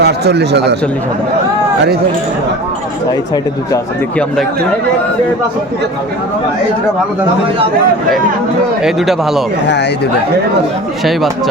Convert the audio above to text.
48,000। 48,000। আর এই সাইডে? আচ্ছা, এই সাইডে দুটো আছে, দেখি আমরা একটু। এই দুটো ভালো দাম। এই দুটো ভালো। হ্যাঁ, এই দুটো। সেই বাচ্চা।